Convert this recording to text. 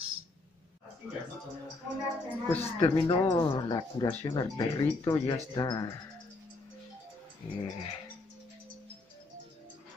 Pues terminó la curación al perrito, ya está.